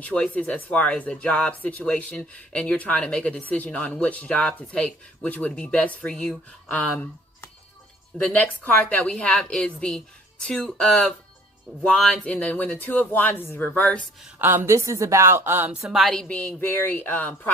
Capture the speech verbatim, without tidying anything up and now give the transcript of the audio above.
Choices as far as a job situation, and you're trying to make a decision on which job to take, which would be best for you. Um, the next card that we have is the Two of Wands. And then when the Two of Wands is reversed, um, this is about um, somebody being very um,